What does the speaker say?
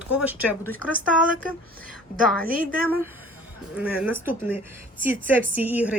Ще будуть кристалики. Далі йдемо. Наступні це всі ігри.